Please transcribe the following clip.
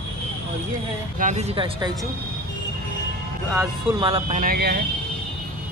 और ये है गांधी जी का स्टैचू जो आज फूल माला पहनाया गया है।